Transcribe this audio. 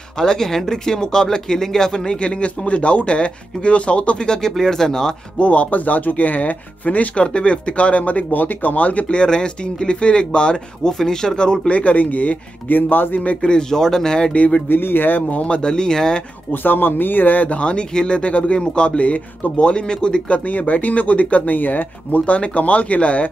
हालांकि हेंड्रिक्स ये मुकाबला खेलेंगे या फिर नहीं खेलेंगे इस पर मुझे डाउट है, क्योंकि जो साउथ अफ्रीका के प्लेयर्स है ना वो वापस जा चुके हैं। फिनिश करते हुए इफ्तिखार अहमद एक बहुत ही कमाल के प्लेयर रहे हैं इस टीम के लिए, फिर एक बार वो फिनिशर का रोल प्ले करेंगे। गेंदबाजी में क्रिस जॉर्डन है, डेविड विली है, मोहम्मद अली है, उसामा मीर है, दहानी खेल लेते हैं कभी कभी मुकाबले, तो बॉलिंग में कोई दिक्कत नहीं है, बैटिंग में कोई दिक्कत नहीं है। मुल्तान ने कमाल खेला है।